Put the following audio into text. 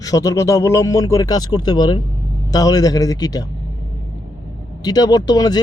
সতর্কতা অবলম্বন করে কাজ করতে পারেন, তাহলে দেখেন এই যে কিটা বর্তমানে যে